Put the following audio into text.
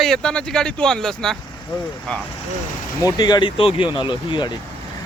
येतानाची गाडी तू आणलंस ना? हा, मोठी गाडी तो घेऊन आलो ही गाडी.